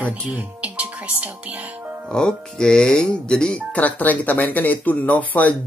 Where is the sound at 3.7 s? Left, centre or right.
Left.